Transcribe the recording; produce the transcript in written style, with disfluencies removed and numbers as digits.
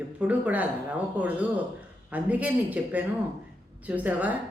ఎప్పుడూ కూడా అలా అరవకూడదు, అందుకే నీకు చెప్పాను చూసావా.